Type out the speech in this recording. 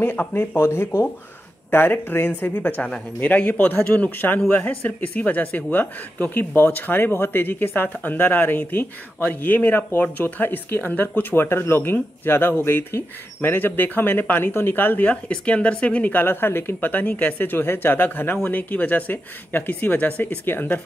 हमें अपने पौधे को डायरेक्ट रेन से भी बचाना है। मेरा ये पौधा जो नुकसान हुआ है सिर्फ इसी वजह से हुआ क्योंकि बौछारें बहुत तेज़ी के साथ अंदर आ रही थी और ये मेरा पॉट जो था इसके अंदर कुछ वाटर लॉगिंग ज़्यादा हो गई थी। मैंने जब देखा, मैंने पानी तो निकाल दिया, इसके अंदर से भी निकाला था, लेकिन पता नहीं कैसे जो है ज़्यादा घना होने की वजह से या किसी वजह से इसके अंदर।